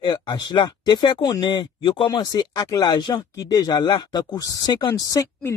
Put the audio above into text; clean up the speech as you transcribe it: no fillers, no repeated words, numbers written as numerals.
la, te fè konnen yo kòmanse ak lajan ki deja la tankou 55.